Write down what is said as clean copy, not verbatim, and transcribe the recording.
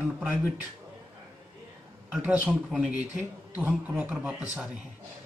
Private ultrasound करवाने गए थे, तो हम करवा कर वापस आ रहे हैं।